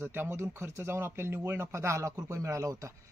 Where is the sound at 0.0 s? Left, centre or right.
Right.